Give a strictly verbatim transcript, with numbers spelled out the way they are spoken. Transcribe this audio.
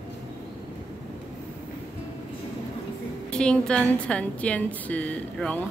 新征程坚持融。